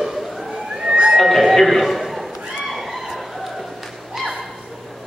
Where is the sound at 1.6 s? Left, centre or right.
Centre.